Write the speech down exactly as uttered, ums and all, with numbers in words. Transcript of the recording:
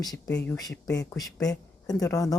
삼십 배, 육십 배, 구십 배 흔들어.